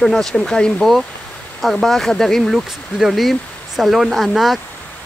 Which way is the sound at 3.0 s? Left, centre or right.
Centre.